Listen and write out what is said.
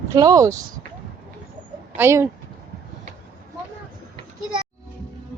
Close. Ayun.